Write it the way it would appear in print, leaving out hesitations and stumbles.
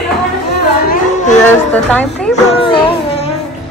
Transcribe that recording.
Here's the timetable.